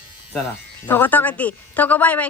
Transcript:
चला. थोका थोका ती थोका bye bye.